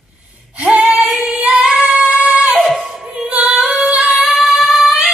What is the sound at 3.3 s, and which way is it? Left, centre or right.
Female singing, right.